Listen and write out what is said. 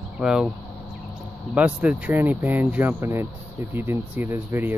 Well, busted tranny pan jumping it if you didn't see this video.